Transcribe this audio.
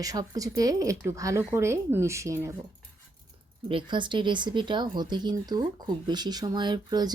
সব কিছুকে একটু ভালো করে মিশিয়ে নেব। ব্রেকফাস্টের রেসিপিটা হতে কিন্তু খুব বেশি সময়ের প্রয়োজন।